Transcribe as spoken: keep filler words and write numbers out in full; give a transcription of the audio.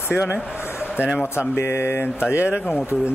Tenemos también talleres, como tú bien